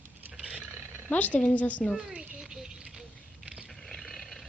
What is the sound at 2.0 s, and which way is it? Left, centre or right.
Speech, right.